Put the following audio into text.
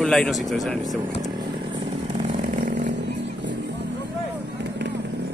Online nos sintonizan en este momento.